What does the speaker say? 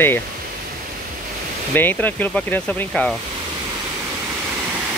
Bem tranquilo pra criança brincar, ó.